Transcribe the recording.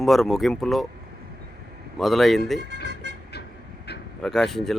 November ముగింపులో మొదలయ్యింది. ప్రకాశం జిల్లా.